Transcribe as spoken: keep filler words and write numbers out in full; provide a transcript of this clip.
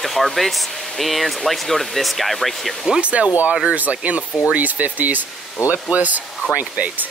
To hard baits and like to go to this guy right here. Once that water's like in the forties, fifties, lipless crankbait.